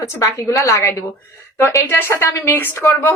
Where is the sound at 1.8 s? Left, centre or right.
Left.